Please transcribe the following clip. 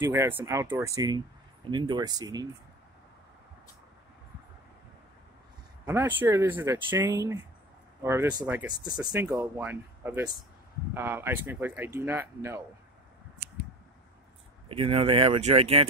Do have some outdoor seating and indoor seating. I'm not sure if this is a chain or if this is like just a single one of this ice cream place. I do not know. I do know they have a gigantic